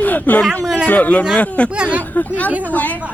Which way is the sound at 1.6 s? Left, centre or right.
Right.